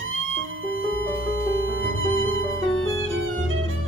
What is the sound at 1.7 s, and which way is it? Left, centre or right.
Music, right.